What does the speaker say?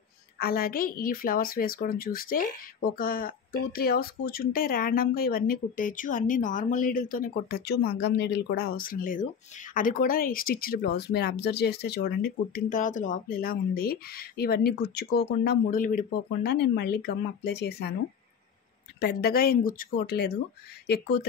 అలాగే ఈ ఫ్లవర్స్ వేసుకోవడం చూస్తే ఒక 2-3 అవర్స్ కూర్చుంటే ర్యాండమ్గా ఇవన్నీ కుట్టేయచ్చు. అన్నీ నార్మల్ నీడిల్తోనే కుట్టచ్చు, మగ్గం నీడిల్ కూడా అవసరం లేదు. అది కూడా స్టిచ్డ్ బ్లౌజ్. మీరు అబ్జర్వ్ చేస్తే చూడండి, కుట్టిన తర్వాత లోపల ఇలా ఉంది. ఇవన్నీ గుచ్చుకోకుండా ముడులు విడిపోకుండా నేను మళ్ళీ గమ్ అప్లై చేశాను. పెద్దగా ఏం గుచ్చుకోవట్లేదు, ఎక్కువ.